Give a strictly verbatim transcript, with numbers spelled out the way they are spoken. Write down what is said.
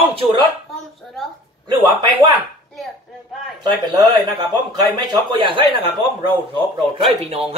งชูรส ผงชูรส หรือว่าแป้งว่าน เรียบร้อย ใส่ไปเลยนะครับผมใครไม่ชอบก็อย่าใส่นะครับผมเราชอบเราใช้พี่น้อง